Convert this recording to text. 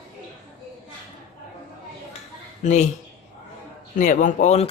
នេះបងប្អូន។